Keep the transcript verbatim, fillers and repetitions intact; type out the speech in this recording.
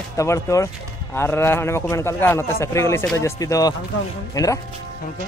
तबड़ तोड़। और अने को मेन कल का नते सकरी गली से तो जस्ती दो इंद्रा।